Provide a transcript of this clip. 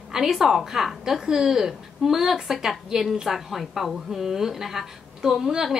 อันที่2ค่ะก็คือเมือกสกัดเย็นจากหอยเป๋าฮื้อนะคะ ตัวเมือกเนี่ย